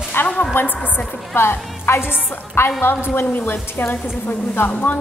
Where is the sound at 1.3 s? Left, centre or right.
Left.